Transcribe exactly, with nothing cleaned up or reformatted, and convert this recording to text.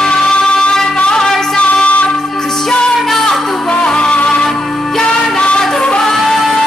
More song, 'cause you're not the one, you're not the one.